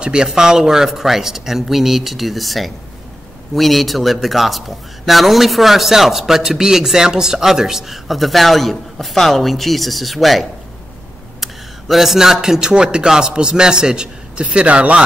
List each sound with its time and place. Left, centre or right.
0.0 s speech: centre
11.4 s speech: centre; by 15.0 s right